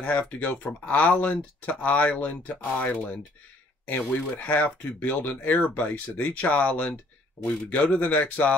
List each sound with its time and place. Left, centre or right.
0.0 s speech: left
4.4 s speech: left